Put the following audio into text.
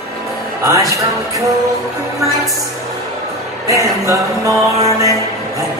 Eyes from cold nights in the morning.